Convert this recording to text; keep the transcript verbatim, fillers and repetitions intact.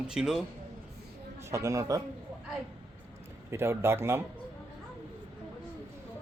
ছিল সাজানোটা, এটা ওর ডাক নাম।